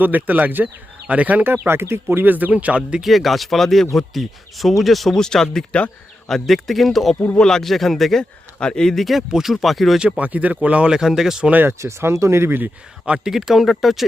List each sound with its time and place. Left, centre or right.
0.0 s speech: right
1.5 s speech: right
2.2 s speech: right
3.0 s speech: centre
7.3 s speech: centre
8.2 s speech: centre
9.0 s speech: centre
10.2 s speech: right; by 11.4 s centre
11.8 s speech: right
13.1 s speech: centre